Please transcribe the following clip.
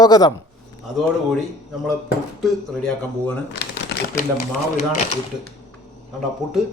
സ്വാഗതം. അതോടുകൂടി നമ്മൾ പുട്ട് റെഡിയാക്കാൻ പോവുകയാണ്. പുട്ടിന്റെ മാവ് ഇതാണ്. പുട്ട് കണ്ടോ, പുട്ട്.